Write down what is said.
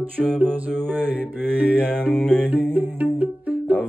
Troubles away behind me.